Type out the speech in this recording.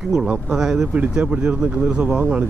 കൊള്ളാം. അതായത് പിടിച്ചാൽ പിടിച്ചെടുത്ത് നിൽക്കുന്നൊരു സ്വഭാവം കാണിച്ചു.